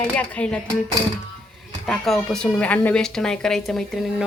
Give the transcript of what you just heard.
या खायला तुम्ही पण. ताकावर बसून अन्न वेस्ट नाही करायचं मैत्रिणींनो.